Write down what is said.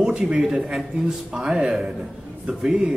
Motivated and inspired the way.